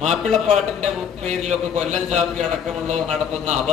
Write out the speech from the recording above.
മാപ്പിളപ്പാട്ടിന്റെ പേരിലൊക്കെ കൊല്ലം ഷാഫി അടക്കമുള്ളവർ നടത്തുന്ന.